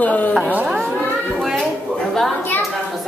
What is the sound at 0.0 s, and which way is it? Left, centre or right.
Speech, left.